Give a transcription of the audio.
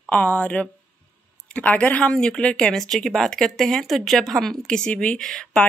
और अगर हम न्यूक्लियर केमिस्ट्री की बात करते हैं तो जब हम किसी भी